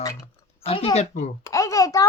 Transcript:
আর কি কাটবো? এই যে।